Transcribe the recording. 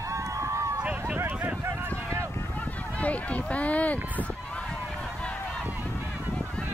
Great defense.